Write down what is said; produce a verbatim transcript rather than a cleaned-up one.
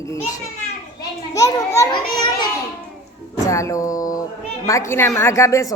ગઈ છે. ચાલો, બાકીના આઘા બેસો.